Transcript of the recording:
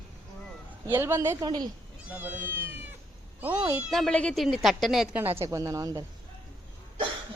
ಎಲ್ಲಿ ಬಂದೈತೆ ನೋಡಿಲ್ಲಿ. ಹ್ಞೂ, ಇತ್ನ ಬೆಳಗ್ಗೆ ತಿಂಡಿ ತಟ್ಟೆನೇ ಎತ್ಕೊಂಡು ಆಚೆಗೆ ಬಂದ ನಾನು ಬೇರೆ.